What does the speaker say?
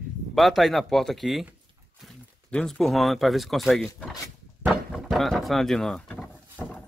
Bata aí na porta aqui. Dê uns empurrão para ver se consegue. Fernandino, ó.